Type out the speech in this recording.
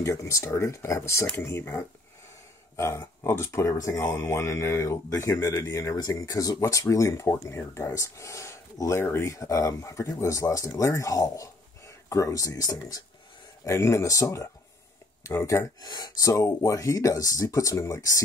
Get them started. I have a second heat mat. I'll just put everything all in one, and then the humidity and everything, because what's really important here, guys, Larry, I forget what his last name, Larry Hall grows these things in Minnesota. Okay, so what he does is he puts them in like